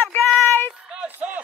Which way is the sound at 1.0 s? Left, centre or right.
Right.